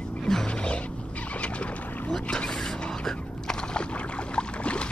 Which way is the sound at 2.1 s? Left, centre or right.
Centre.